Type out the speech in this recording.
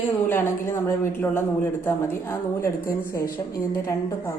നൂലാണെങ്കിൽ നമ്മുടെ വീട്ടിലുള്ള നൂലെടുത്താൽ മതി. ആ നൂലെടുത്തതിന് ശേഷം ഇതിന്റെ രണ്ട് ഭാഗം.